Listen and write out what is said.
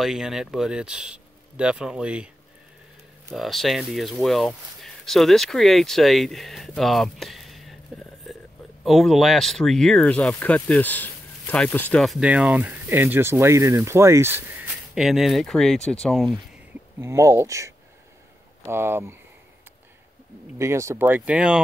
In it, but it's definitely sandy as well. So this creates a, over the last 3 years, I've cut this type of stuff down and just laid it in place, and then it creates its own mulch. Begins to break down.